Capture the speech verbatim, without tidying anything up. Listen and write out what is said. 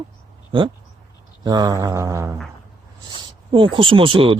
예? 야, 어, 코스모스.